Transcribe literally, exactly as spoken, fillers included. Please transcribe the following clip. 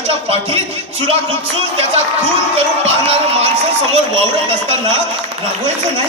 पाठीत सुरा खुपसून त्याचा खून करून पाहणारे माणसं समोर वावरत असताना रागवायचं नाही.